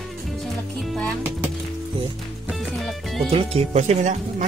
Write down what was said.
Kudu sing legi, Bang. Nggih. Kudu sing legi. Kudu legi, bosnya minyak.